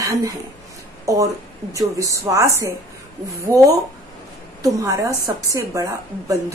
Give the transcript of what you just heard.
धन है और जो विश्वास है वो तुम्हारा सबसे बड़ा बंधु।